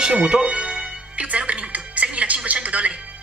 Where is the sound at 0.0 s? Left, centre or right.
Right.